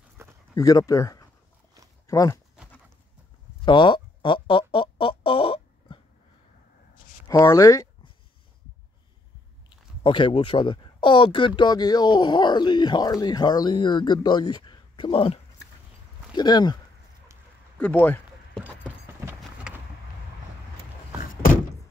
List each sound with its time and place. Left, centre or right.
0.2 s dog: centre
0.6 s speech: centre
3.6 s music: centre
7.2 s speech: centre
10.0 s speech: left
17.7 s a sound: centre
19.7 s vehicle: centre